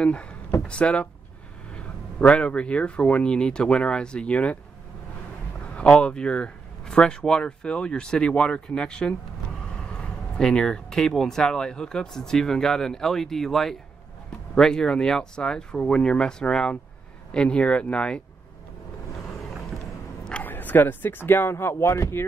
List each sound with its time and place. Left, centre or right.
0.0 s speech: centre
5.8 s speech: centre
20.4 s speech: left